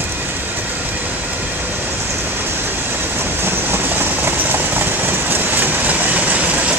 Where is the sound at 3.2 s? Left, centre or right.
Right.